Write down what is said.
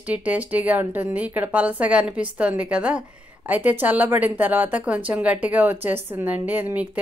టేస్టీగా ఉంటుంది. ఇక్కడ పలసగా అనిపిస్తుంది కదా, అయితే చల్లబడిన తర్వాత కొంచెం గట్టిగా వచ్చేస్తుందండి. అది మీకు.